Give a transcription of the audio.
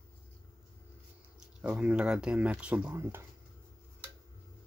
अब हम लगाते हैं मैक्सो बॉन्ड।